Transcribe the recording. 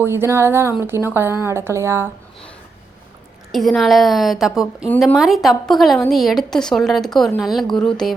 இதனால தான் நம்மளுக்கு இன்னும் கல்யாணம் நடக்கலையா, இதனால தப்பு, இந்த மாதிரி தப்புகளை வந்து எடுத்து சொல்கிறதுக்கு ஒரு நல்ல குரு தேவை.